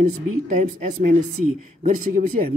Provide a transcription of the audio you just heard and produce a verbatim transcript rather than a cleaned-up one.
Minus B times S minus C गरिसकेपछि हामी।